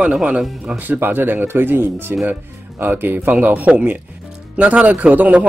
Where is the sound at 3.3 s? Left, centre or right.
Right.